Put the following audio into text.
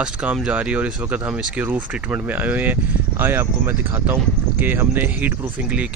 काम जारी है और इस वक्त हम इसके रूफ़ ट्रीटमेंट में आए हुए हैं। आए आपको मैं दिखाता हूँ कि हमने हीट प्रूफिंग के लिए।